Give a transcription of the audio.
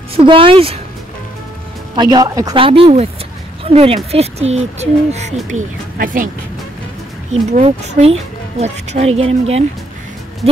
So guys, I got a Krabby with 152 CP, I think. He broke free. Let's try to get him again.